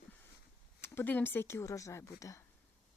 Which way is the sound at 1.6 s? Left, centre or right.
Left.